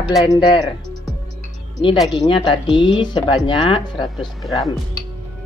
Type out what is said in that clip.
Blender. Ini dagingnya tadi sebanyak 100 gram.